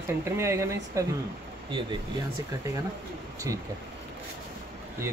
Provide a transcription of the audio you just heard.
Centre में आएगा ना इसका भी, ये देख लीजिए। यहाँ से कटेगा ना। ठीक है, ये।